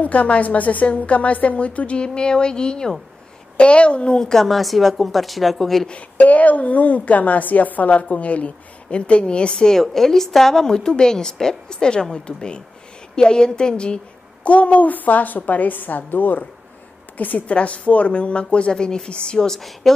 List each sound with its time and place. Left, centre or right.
0.0 s a woman's voice: left
2.0 s a woman's voice: left
4.2 s a woman's voice: centre
5.9 s a woman's voice: left
9.8 s a woman's voice: centre
14.4 s a woman's voice: left; by 19.6 s centre